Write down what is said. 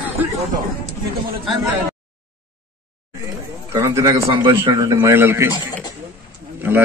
కాంతినగర్ సంబంధించినటువంటి మహిళలకి, అలాగే.